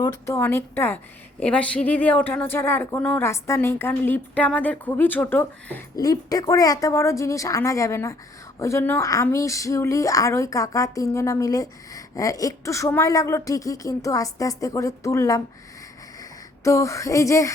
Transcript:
তো অনেকটা, এবার সিঁড়ি দিয়ে ওঠানো ছাড়া আর কোনো রাস্তা নেই, কারণ লিফটটা আমাদের খুবই ছোট, লিফটে করে এত বড় জিনিস আনা যাবে না। ওই জন্য আমি, শিউলি আর ওই কাকা তিনজনা মিলে একটু সময় লাগলো ঠিকই, কিন্তু আস্তে আস্তে করে তুললাম। তো এই যে।